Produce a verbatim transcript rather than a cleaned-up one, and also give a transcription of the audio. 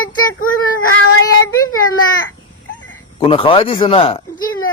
কোনো খাওয়াইয়া দিছে না। কোনো খাওয়াই দিছে না? জি না।